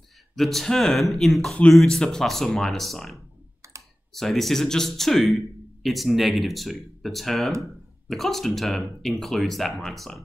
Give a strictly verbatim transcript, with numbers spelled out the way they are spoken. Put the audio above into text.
The term includes the plus or minus sign. So this isn't just two, it's negative two. The term, the constant term, includes that minus sign.